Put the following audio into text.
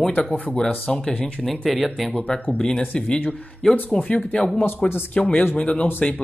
Muita configuração que a gente nem teria tempo para cobrir nesse vídeo, e eu desconfio que tem algumas coisas que eu mesmo ainda não sei.